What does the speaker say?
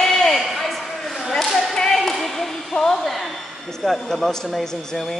That's okay. He did what you told him. He's got the most amazing zoomies.